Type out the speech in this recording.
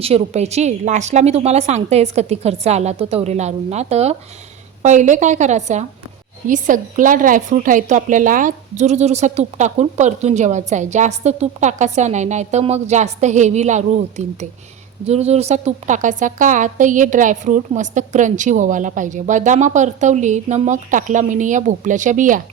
300 रुपयाची. लास्टला मी तुम्हाला सांगतेच किती खर्च आला तो तवरे लाडूंना. तर पहिले काय करायचा, ही सगळा ड्रायफ्रूट आहे तो आपल्याला जुरजुरसा तूप टाकून परतून जेवायचा आहे. जास्त तूप टाकायचा नाही, नाही तर मग जास्त हेवी लाडू होतील ते. जुरजुरसा तूप टाकायचा का, तर हे ड्रायफ्रूट मस्त क्रंची व्हायला पाहिजे. बदामा परतवली न मग टाकला मी या भोपळ्याच्या बिया.